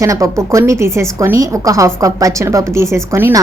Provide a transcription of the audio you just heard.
పప్పు కొన్ని తీసేసుకొని ఒక హాఫ్ కప్ పచ్చెనపప్పు తీసేసుకొని.